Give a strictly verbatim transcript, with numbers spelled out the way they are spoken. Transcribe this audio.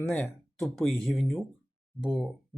Не тупий гівнюк, бо.